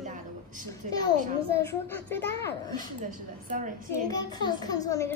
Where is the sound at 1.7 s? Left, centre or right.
Centre.